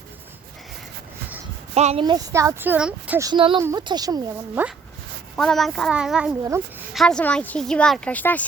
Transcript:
Yani mesela atıyorum, taşınalım mı taşınmayalım mı? Ona ben karar vermiyorum. Her zamanki gibi arkadaşlar.